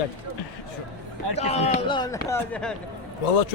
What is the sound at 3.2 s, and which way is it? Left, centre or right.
Speech, left.